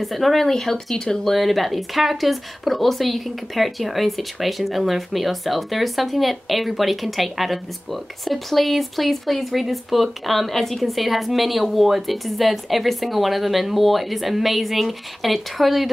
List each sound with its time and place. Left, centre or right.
0.0 s speech: centre
0.9 s speech: left
1.3 s speech: centre